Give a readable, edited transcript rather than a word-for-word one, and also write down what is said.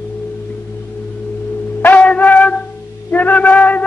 Eğlen, gülüm eğlen.